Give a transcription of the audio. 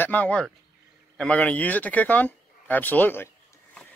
That might work. Am I going to use it to cook on? Absolutely.